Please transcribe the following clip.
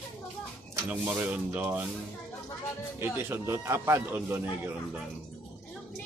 Anong maroy undon? It is undon, apad undon, negro undon.